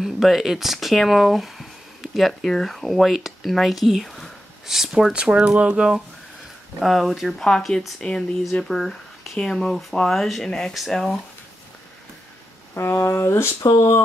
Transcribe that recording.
But it's camo. You got your white Nike sportswear logo with your pockets and the zipper Camoflauge in XL. This polo